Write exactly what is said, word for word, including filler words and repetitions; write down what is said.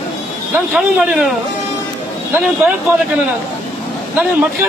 ನಾನು ಕಳುವು ಮಾಡಿ ನಾನು ನಾನೇನು ಭಯೋತ್ಪಾದಕನ? ನಾನು ನಾನೇನು ಮಟ್ಕ.